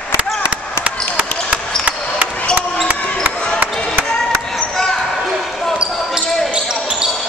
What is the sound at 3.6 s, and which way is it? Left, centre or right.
Music, right.